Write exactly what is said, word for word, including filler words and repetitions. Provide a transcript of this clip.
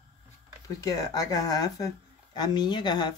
Porque a garrafa, a minha garrafa.